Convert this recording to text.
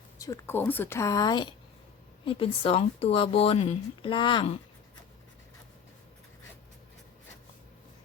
ชุดโค้งสุดท้าย ให้เป็น2ตัวบนล่าง